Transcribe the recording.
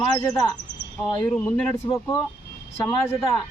ಸಮಾಜದ ಇವರು ಮುಂದೆ ನಡೆಸಬೇಕು. ಸಮಾಜದ.